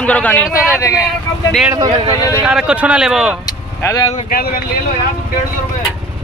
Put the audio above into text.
करो कहानी। 150 दे देंगे। अरे कुछ ना लेबो। ऐसे ऐसे क्या ले लो यार, 150 रुपये।